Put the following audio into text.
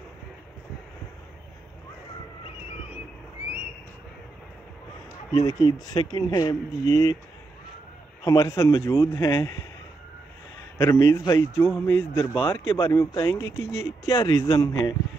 ये देखिए सेकंड है, ये हमारे साथ मौजूद हैं रमीज़ भाई, जो हमें इस दरबार के बारे में बताएंगे कि ये क्या रीज़न है।